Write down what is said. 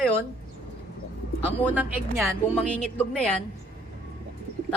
Ngayon, ang unang egg niyan, kung mangingitlog na yan,